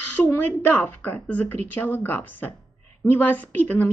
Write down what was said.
«Шумодавка!» – закричала Гавса. «Невоспитанным.